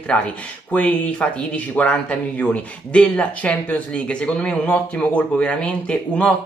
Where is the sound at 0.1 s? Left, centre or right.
Centre.